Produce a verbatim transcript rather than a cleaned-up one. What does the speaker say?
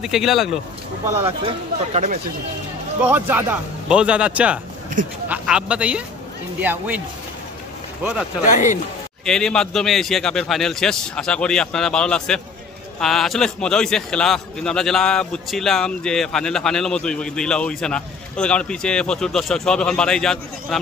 দিকে কিলা লাগলো? খুব ভালো লাগছে, শর্টকাটে ম্যাচ হয়েছে। बहुत ज्यादा। बहुत ज्यादा अच्छा। आ- आप बताइए। India win. बहुत अच्छा। জয় হিন্দ। এরই মাধ্যমে এশিয়া কাপের ফাইনাল শেষ। আশা করি আপনারা ভালো লাগছে। আহ, আসলে মজা হয়েছে খেলা, কিন্তু আমরা জেলা বুঝছিলাম যে ফাইনালটা ফাইনালের মতো হইব, কিন্তু ইলা হইছে না। তো কারণ পিছে প্রচুর দর্শক, সব এখন বাড়াই যান।